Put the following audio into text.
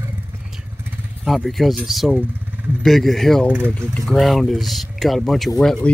Not because it's so big a hill, but the ground has got a bunch of wet leaves.